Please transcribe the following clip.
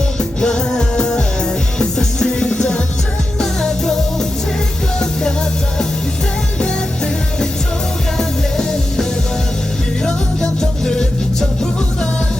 난 사실 짜증나고 미칠 것 같아. 이 생각들이 조각내는 날 봐. 이런 감정들 전부 다.